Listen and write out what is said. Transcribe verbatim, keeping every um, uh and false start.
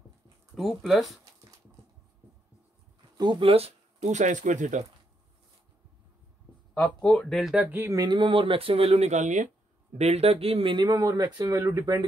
Two plus two plus two sine square theta. आपको delta की minimum और maximum value निकालनी है। डेल्टा की मिनिमम और maximum value depend.